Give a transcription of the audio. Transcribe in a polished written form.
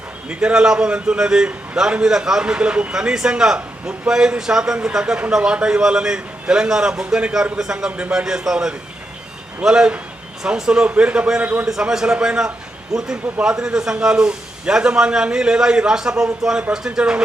నికర లాభం ఎంతున్నది, దాని మీద కార్మికులకు కనీసంగా 35%కి తగ్గకుండా వాటా ఇవ్వాలని తెలంగాణ బొగ్గుగని కార్మిక సంఘం డిమాండ్ చేస్తూ ఉన్నది. ఇవాళ సంస్థలో పేరుకపోయినటువంటి సమస్యలపైన గుర్తింపు ప్రాతినిధ్య సంఘాలు యాజమాన్యాన్ని లేదా ఈ రాష్ట్ర ప్రభుత్వాన్ని ప్రశ్నించడంలో.